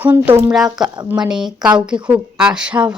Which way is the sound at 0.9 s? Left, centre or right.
Centre.